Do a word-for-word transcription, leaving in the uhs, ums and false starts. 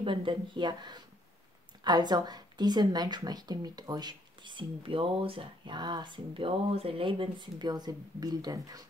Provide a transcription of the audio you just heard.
Liebenden hier. Also dieser Mensch möchte mit euch die Symbiose, ja, Symbiose, Lebenssymbiose bilden.